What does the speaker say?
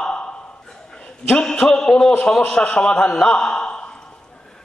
যুদ্ধ কোনো সমস্যার সমাধান না।